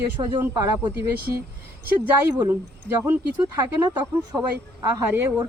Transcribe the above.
স্বজন, পাড়া প্রতিবেশী, সে যাই বলুন, যখন কিছু থাকে না তখন সবাই আহারে ওর।